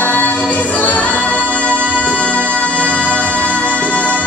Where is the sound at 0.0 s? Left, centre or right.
Left.